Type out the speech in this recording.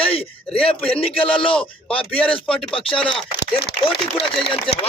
రేపు ఎన్నికలలో మా బీఆర్ఎస్ పార్టీ పక్షాన నేను పోటీ కూడా చేయని చెప్పి.